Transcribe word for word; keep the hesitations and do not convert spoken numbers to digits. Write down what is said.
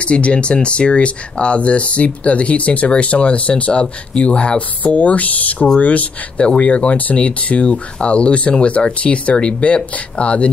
Jensen series. Uh, the, C, uh, the heat sinks are very similar in the sense of you have four screws that we are going to need to uh, loosen with our T thirty bit. Uh, then